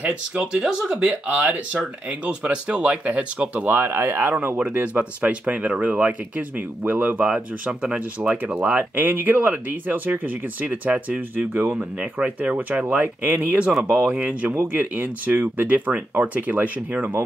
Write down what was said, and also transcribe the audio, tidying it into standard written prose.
Head sculpt. It does look a bit odd at certain angles, but I still like the head sculpt a lot. I don't know what it is about this face paint that I really like. It gives me Willow vibes or something. I just like it a lot. And you get a lot of details here because you can see the tattoos do go on the neck right there, which I like. And he is on a ball hinge, and we'll get into the different articulation here in a moment.